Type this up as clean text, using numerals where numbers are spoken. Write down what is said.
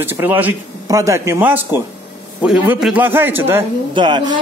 Предложить продать мне маску? Вы предлагаете, да? Да.